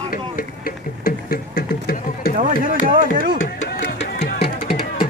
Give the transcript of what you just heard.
شاباش شیرو، شاباش شیرو۔